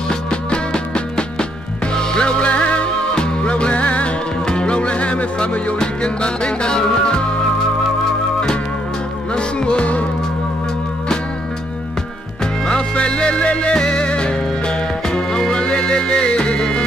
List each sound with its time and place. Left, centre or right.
0.1 s music: centre
9.3 s music: centre
12.6 s music: centre